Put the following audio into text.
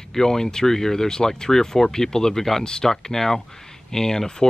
Going through here. There's like 3 or 4 people that have gotten stuck now, and a